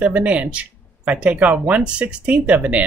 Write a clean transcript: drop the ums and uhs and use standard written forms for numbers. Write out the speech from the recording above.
of an inch, if I take off 1/16 of an